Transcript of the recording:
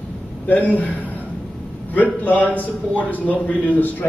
Then gridline support is not really the strength.